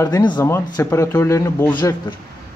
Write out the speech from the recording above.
Verdiğiniz zaman separatörlerini bozacaktır.